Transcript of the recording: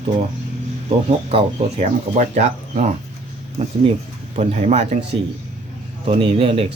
ตัว 69 ตัวแถมก็บ่จักเนาะ มันจะมีเพิ่นให้มาจังสี่ ตัวนี้เรื่องเลข